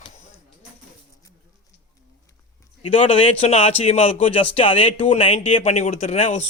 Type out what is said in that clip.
இதோட ரேட் சொன்னால் ஆச்சரியமாக இருக்கும். ஜஸ்ட் அதே 290-ஏ பண்ணி கொடுத்துட்றேன். ஒரு.